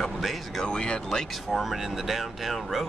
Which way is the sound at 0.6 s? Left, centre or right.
Centre.